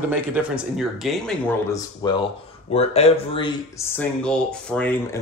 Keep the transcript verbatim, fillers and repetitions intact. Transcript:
To make a difference in your gaming world as well, where every single frame in